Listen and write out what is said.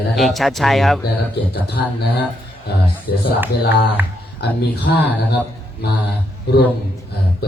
เอกชัดชัยครับ ได้รับเกียรติจากท่านนะฮะ เสียสละเวลาอันมีค่านะครับ มาร่วมเปิด